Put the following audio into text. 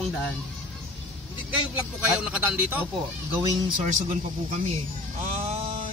Daan. Hindi, kayo lang po kayo nakadaan dito? Opo, going Sorsogon pa po kami eh. Ah.